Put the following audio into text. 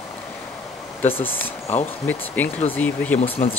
Das ist auch mit inklusive. Hier muss man sich